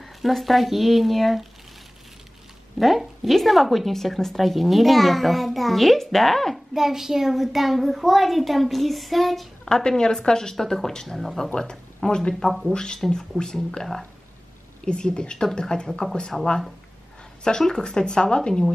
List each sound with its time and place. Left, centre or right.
0.0 s a woman's voice: centre
2.8 s a woman's voice: centre
6.7 s a woman's voice: centre
9.7 s speech: centre
12.7 s speech: centre
13.3 s speech: centre
14.9 s speech: centre
17.4 s speech: centre